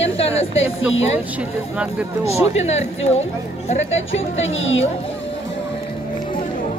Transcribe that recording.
Анастасия, получили знак ГТО. Шубин Артем, Рогачев Даниил.